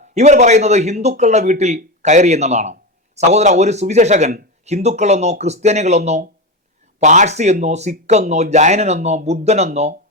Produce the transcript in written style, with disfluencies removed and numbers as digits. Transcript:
ഇവർ പറയുന്നത് ഹിന്ദുക്കളുടെ വീട്ടിൽ കയറി എന്നുള്ളതാണ്. സഹോദര, ഒരു സുവിശേഷകൻ ഹിന്ദുക്കളെന്നോ ക്രിസ്ത്യാനികളെന്നോ പാഴ്സിയെന്നോ സിഖെന്നോ ജൈനനെന്നോ ബുദ്ധനെന്നോ